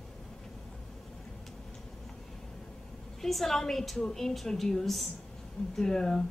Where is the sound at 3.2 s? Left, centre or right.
Centre.